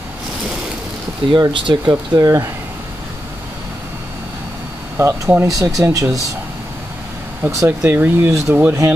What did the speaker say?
Put the yardstick up there. About 26 inches. Looks like they reused the wood handle.